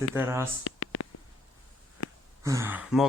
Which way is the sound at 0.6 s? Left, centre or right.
Left.